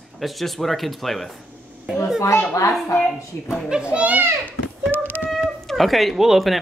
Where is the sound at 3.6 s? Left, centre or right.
Centre.